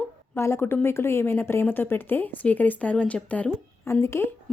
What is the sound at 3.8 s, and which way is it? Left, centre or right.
Speech, left.